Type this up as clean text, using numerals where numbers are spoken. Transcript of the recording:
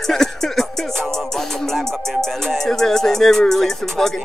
His ass ain't never released some fucking